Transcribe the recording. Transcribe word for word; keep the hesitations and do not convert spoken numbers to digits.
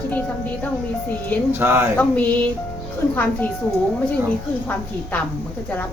คิดดีทำดีต้องมีศีล ใช่ ต้องมีคลื่นความถี่สูง ไม่ใช่มีคลื่นความถี่ต่ำมันก็จะรับ